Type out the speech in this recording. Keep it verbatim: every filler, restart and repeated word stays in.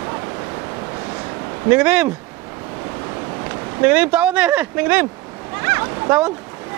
នាងរីមនាងរីមតអូននេះនាងរីមតអូន។